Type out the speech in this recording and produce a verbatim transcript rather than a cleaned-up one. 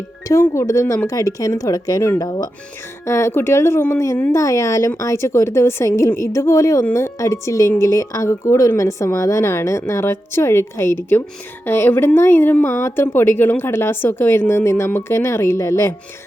ഏറ്റവും കൂടുതൽ നമുക്ക് അടിക്കാനും തുടക്കാനും ഉണ്ടാവുക. കുട്ടികളുടെ റൂമൊന്നും എന്തായാലും ആഴ്ചക്ക് ഒരു ദിവസമെങ്കിലും ഇതുപോലെ ഒന്ന് അടിച്ചില്ലെങ്കിൽ ആകെക്കൂടെ ഒരു മനസ്സമാധാനമാണ്. നിറച്ചും അഴുക്കായിരിക്കും. എവിടുന്നാ ഇതിനും മാത്രം പൊടികളും കടലാസും ഒക്കെ വരുന്നതെന്ന് നമുക്ക് തന്നെ അറിയില്ല അല്ലേ.